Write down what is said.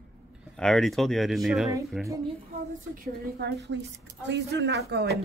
I already told you I didn't need help, right? Can you call the security guard, please? Please do not go in.